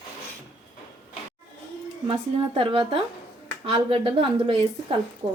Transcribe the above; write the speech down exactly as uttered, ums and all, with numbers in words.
మసిలిన తర్వాత ఆలుగడ్డలు అందులో వేసి కలుపుకోవాలి.